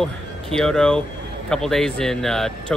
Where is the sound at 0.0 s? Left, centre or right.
Centre.